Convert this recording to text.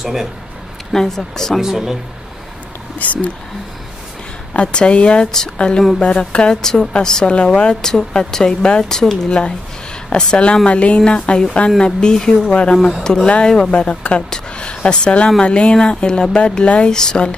Somea. Naweza kusoma. Nisomee. Bismillah. Atayatu alimubarakatu assalawatu atwaibatu lillahi. Assalamu alaina ayuhan nabiyu wa rahmatullahi wa barakatu. Assalamu alaina ila badlahi.